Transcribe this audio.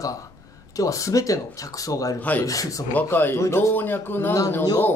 今日は全ての客層がいるという、若い老若男女の。